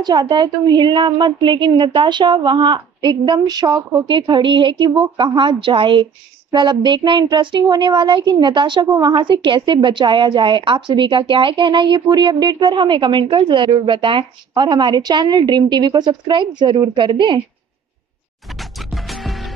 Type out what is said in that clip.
जाता है, तुम हिलना मत, लेकिन नताशा वहाँ एकदम शॉक होके खड़ी है कि वो कहाँ जाए। वेल, अब देखना इंटरेस्टिंग होने वाला है कि नताशा को वहाँ से कैसे बचाया जाए। आप सभी का क्या है कहना ये पूरी अपडेट पर हमें कमेंट कर ज़रूर बताएं और हमारे channel dream TV को सब्सक्राइब ज़रूर कर दें।